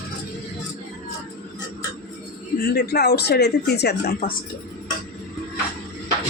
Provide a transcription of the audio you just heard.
ముందు ఇట్లా out side అయితే తీసేద్దాం ఫస్ట్.